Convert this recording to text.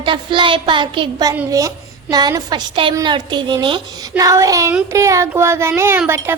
Butterfly ಪಾರ್ಕಿಗೆ ಬಂದ್ವಿ. ನಾನು first time ನೋಡ್ತಿದ್ದೀನಿ. ನಾವು ಎಂಟ್ರಿ ಆಗುವಾಗನೇ.